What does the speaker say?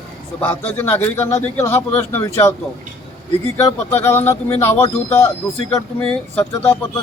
भारताच्या नागरिकांना देखील हा प्रश्न विचारतो. एकीकडे पत्रकारांना तुम्ही नावं ठेवता, दुसरीकडे तुम्ही सत्यता.